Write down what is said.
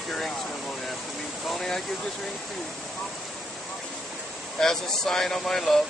Your ring ceremony after me. Tony, I give this ring to you as a sign of my love.